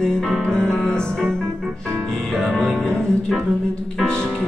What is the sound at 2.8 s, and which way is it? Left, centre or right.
Music, centre.